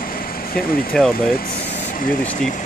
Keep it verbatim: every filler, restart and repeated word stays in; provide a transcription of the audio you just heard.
Can't really tell, but it's really steep.